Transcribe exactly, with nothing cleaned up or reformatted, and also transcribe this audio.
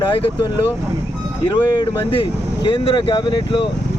నాయకత్వంలో ఇరవై ఏడు మంది కేంద్ర కేబినెట్లో.